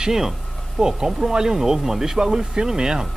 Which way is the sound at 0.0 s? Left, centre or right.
Centre.